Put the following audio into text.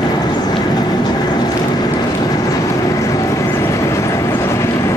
(no speech)